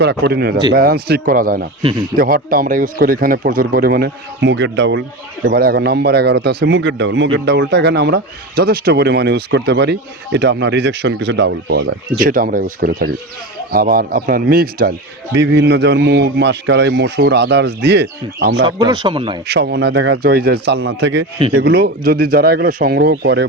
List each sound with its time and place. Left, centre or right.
0.0 s a man's voice: right
1.8 s speech: centre
2.1 s a man's voice: right
18.6 s speech: centre
19.5 s a man's voice: right